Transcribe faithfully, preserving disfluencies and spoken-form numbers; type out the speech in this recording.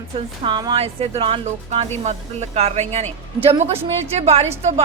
سنستھاواں اسے دوران لوکاں دی مدد کر رہیاں نیں۔ جموں کشمیر چ بارش توں۔